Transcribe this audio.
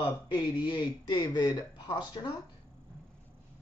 Of 88, David Pastrnak.